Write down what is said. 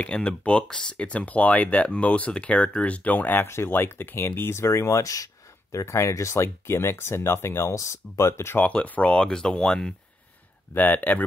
In the books, it's implied that most of the characters don't actually like the candies very much. They're kind of just like gimmicks and nothing else. But the Chocolate Frog is the one that everybody